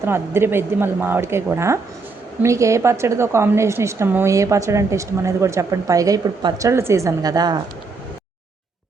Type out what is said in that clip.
అద్దరిపోద్ది. మళ్ళీ మామిడికాయ కూడా. మీకు ఏ పచ్చడితో కాంబినేషన్ ఇష్టము, ఏ పచ్చడి అంటే ఇష్టం అనేది కూడా చెప్పండి. పైగా ఇప్పుడు పచ్చళ్ళ సీజన్ కదా.